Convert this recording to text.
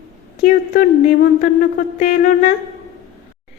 কেউ তো নেমন্তন্ন করতে এলো না।